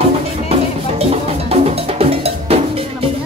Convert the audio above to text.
1:30 en Barcelona.